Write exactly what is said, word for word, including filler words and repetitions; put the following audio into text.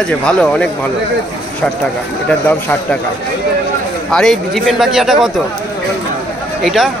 আছে, ভালো, অনেক ভালো। ষাট টাকা, এটার দাম ষাট টাকা। আর এই ডিফেন বাকিয়াটা কত? এটা?